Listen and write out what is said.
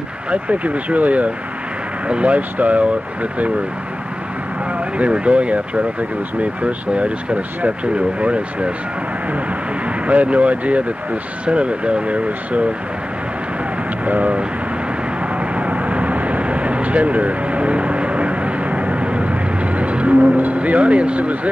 I think it was really a lifestyle that they were going after. I don't think it was me personally. I just kind of stepped into a hornet's nest. I had no idea that the sentiment down there was so tender. The audience that was there.